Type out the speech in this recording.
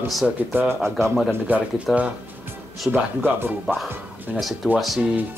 Bangsa kita, agama dan negara kita sudah juga berubah dengan situasi.